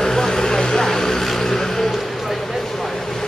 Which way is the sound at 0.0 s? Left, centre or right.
Centre.